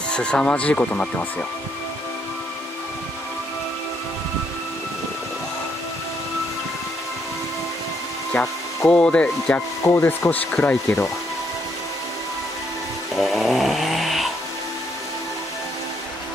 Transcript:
凄まじいことになってますよ。逆光で少し暗いけど。